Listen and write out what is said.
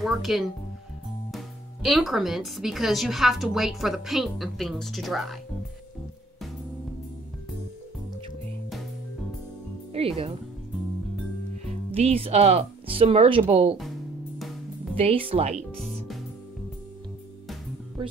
Work in increments because you have to wait for the paint and things to dry. There you go. These submergible vase lights.